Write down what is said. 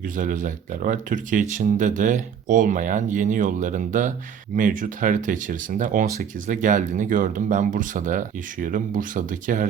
Güzel özellikler var. Türkiye içinde de olmayan yeni yollarında mevcut harita içerisinde 18'de geldiğini gördüm. Ben Bursa'da yaşıyorum. Bursa'daki